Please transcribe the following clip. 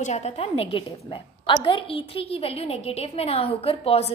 जाता था नेगेटिव में। अगर E3 की वैल्यू नेगेटिव में ना होकर पॉजिटिव।